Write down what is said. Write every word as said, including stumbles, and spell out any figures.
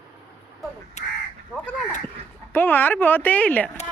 ഇപ്പോൾ മാറി പോകത്തേ ഇല്ല.